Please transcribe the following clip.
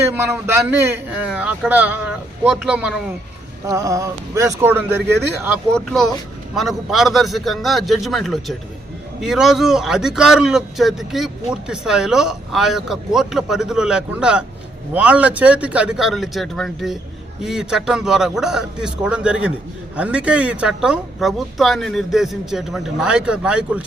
మనం దాన్ని అక్కడ కోర్టులో మనం వేసుకోవడం జరిగేది. ఆ కోర్టులో మనకు పారదర్శకంగా జడ్జిమెంట్లు వచ్చేటివి. ఈరోజు అధికారుల చేతికి పూర్తి స్థాయిలో ఆ యొక్క కోర్టుల పరిధిలో లేకుండా వాళ్ళ చేతికి అధికారులు ఇచ్చేటువంటి ఈ చట్టం ద్వారా కూడా తీసుకోవడం జరిగింది. అందుకే ఈ చట్టం ప్రభుత్వాన్ని నిర్దేశించేటువంటి నాయకుల.